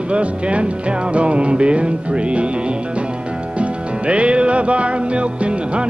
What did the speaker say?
Of us can count on being free. They love our milk and honey.